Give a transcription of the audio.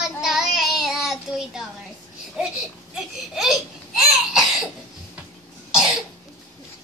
$1 and $3.